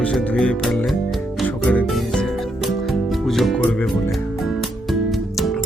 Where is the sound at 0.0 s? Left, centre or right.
Centre.